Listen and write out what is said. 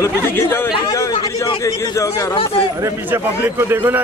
पीछे गिर जाओगे, गिर जाओगे, गिर जाओगे, गिर जाओगे आराम से। अरे पीछे पब्लिक को देखो ना।